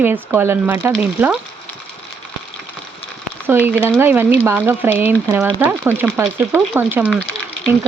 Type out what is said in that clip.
వేసుకోవాలన్నమాట దీంట్లో. సో ఈ విధంగా ఇవన్నీ బాగా ఫ్రై అయిన తర్వాత కొంచెం పసుపు, కొంచెం ఇంకా.